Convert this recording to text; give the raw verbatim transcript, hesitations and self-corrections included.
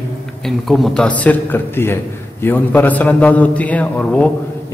इनको मुतासर करती है। ये उन पर असरअंदाज होती हैं और वो।